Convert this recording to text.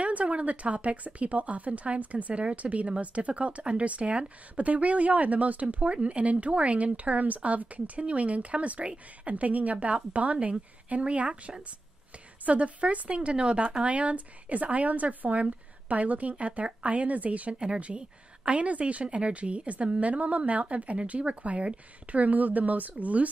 Ions are one of the topics that people oftentimes consider to be the most difficult to understand, but they really are the most important and enduring in terms of continuing in chemistry and thinking about bonding and reactions. So the first thing to know about ions is ions are formed by looking at their ionization energy. Ionization energy is the minimum amount of energy required to remove the most loose